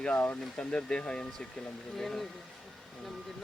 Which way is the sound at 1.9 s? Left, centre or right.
Centre.